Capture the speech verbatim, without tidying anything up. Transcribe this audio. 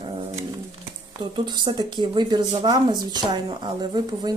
То тут все-таки вибір за вами, звичайно, але ви повинні.